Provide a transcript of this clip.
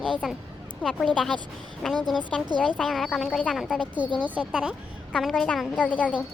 এই চন, ইবা খুলি দেহাইর। মানে জিনিসগান কি অইল চাই অনরা কমেন্ট গরি জানন তো, ইবা কি জিনিস অইত ফারে কমেন্ট গরি জানন জলদি জলদি।